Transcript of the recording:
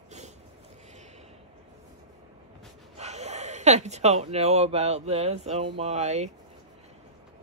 I don't know about this. Oh my.